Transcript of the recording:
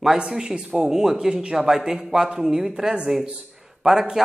Mas se o x for 1 aqui, a gente já vai ter 4.300. Para que